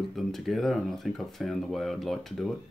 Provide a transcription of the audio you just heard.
Them together, and I think I've found the way I'd like to do it.